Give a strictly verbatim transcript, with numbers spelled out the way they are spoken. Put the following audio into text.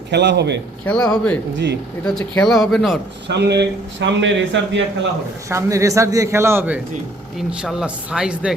খেলা হবে। খেলা হবে। জি। এটা হচ্ছে খেলা হবে নর। সামনে সামনে রেসার দিয়া খেলা হবে। সামনে রেসার দিয়ে খেলা হবে। জি। ইনশাল্লাহ। সাইজ।